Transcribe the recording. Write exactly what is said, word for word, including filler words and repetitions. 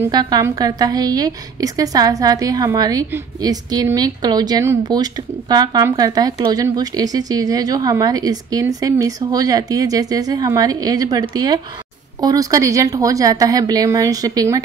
का काम करता है ये। इसके साथ साथ ये हमारी स्किन में कोलेजन बूस्ट का काम करता है। कोलेजन बूस्ट ऐसी चीज़ है जो हमारी स्किन से मिस हो जाती है जैसे जैसे हमारी एज बढ़ती है और उसका रिजल्ट हो जाता है ब्लेमिश, पिगमेंट।